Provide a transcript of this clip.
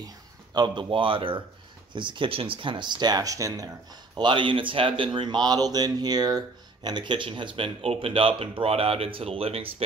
Of the water, because the kitchen's kind of stashed in there. A lot of units have been remodeled in here, and the kitchen has been opened up and brought out into the living space.